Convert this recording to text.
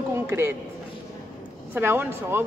Concret. Sabeu on sou?